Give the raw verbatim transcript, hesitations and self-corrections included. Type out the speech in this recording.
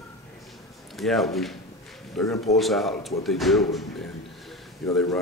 Yeah, we they're gonna pull us out. It's what they do, and, and you know, they run.